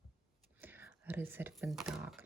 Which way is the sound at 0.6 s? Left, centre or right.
Centre.